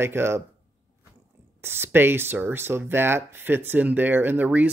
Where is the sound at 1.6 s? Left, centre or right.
Right.